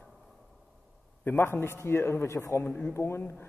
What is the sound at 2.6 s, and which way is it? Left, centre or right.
Speech, left.